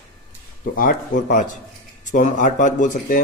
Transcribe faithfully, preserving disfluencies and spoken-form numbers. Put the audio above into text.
तो आठ और पाँच, इसको हम आठ पाँच बोल सकते हैं।